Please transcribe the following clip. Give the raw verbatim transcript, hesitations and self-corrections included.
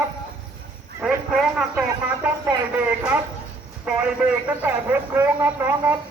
พ้นโค้งหักศอกมาต้องปล่อยเบรกครับ ปล่อยเบรกตั้งแต่พ้นโค้งครับน้องครับ